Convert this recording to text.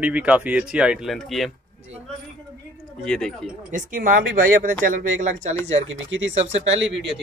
भी काफी अच्छी हाइट लेंथ की है जी। ये देखिए, इसकी माँ भी भाई अपने चैनल पे 1,40,000 की बिकी थी, सबसे पहली वीडियो थी।